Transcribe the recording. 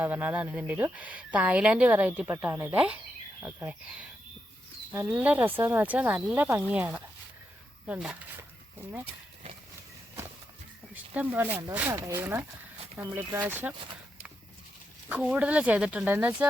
അതാണ് ഇതിന്റെ ഒരു തായ്ലാൻഡ് വെറൈറ്റി പെട്ടാണിതേ. ഓക്കെ, നല്ല രസമെന്ന് വെച്ചാൽ നല്ല ഭംഗിയാണ്. ഇതുണ്ടോ? പിന്നെ ഇഷ്ടം പോലെ ഉണ്ട് കേട്ടോ തൈകൾ. നമ്മളിപ്രാവശ്യം കൂടുതൽ ചെയ്തിട്ടുണ്ട്. എന്ന് വെച്ചാൽ.